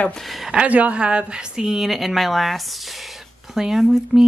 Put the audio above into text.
As y'all have seen in my last plan with me,